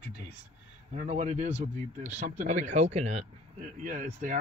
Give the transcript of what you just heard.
Aftertaste. I don't know what it is with there's something Probably in it. Coconut. Yeah, it's the.